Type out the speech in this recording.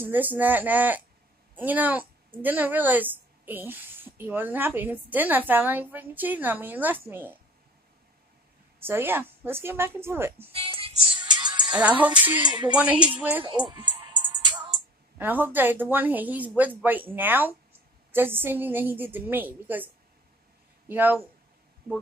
And this and that and that. You know, then I realized he wasn't happy. And then I found out he freaking cheated on me and left me. So yeah, let's get back into it. And I hope the one that he's with, oh, and I hope that the one that he's with right now does the same thing that he did to me. Because, you know,